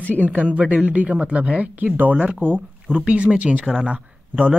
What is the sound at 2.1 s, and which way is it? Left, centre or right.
Speech, right.